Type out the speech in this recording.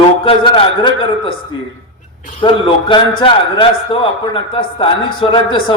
लोक जर आग्रह करत असतील तर लोकांच्या आग्रहास्तव आपण आता स्थानिक स्वराज्य.